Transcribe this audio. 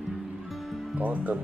Có cơm.